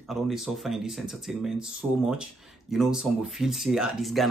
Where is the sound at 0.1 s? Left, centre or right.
Centre.